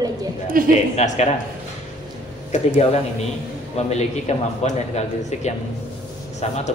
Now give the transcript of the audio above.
Aja. Oke, nah sekarang ketiga orang ini memiliki kemampuan dan karakteristik yang sama atau